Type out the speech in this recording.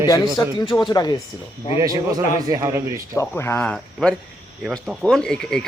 ড্যানিশরা 300 বছর আগে এসেছিল। 82 বছর হয়েছে হাওড়া ব্রিজটা। তখন হ্যাঁ, এবার তখন।